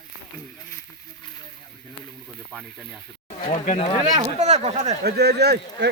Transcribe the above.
এখানে হলো মনে করেন যে পানি টানি আসে।